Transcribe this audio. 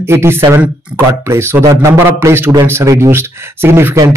87 got placed. So the number of placed students reduced significantly.